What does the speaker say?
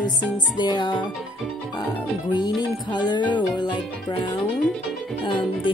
Since they are green in color or like brown, they